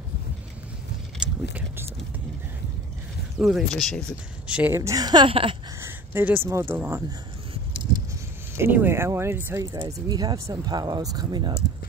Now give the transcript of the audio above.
We catch something. Ooh, they just shaved. They just mowed the lawn. Anyway, I wanted to tell you guys, we have some powwows coming up.